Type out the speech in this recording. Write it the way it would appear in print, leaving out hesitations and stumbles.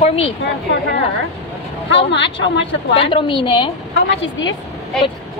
For me. For her. How much? How much that one? Pentru mine. How much is this?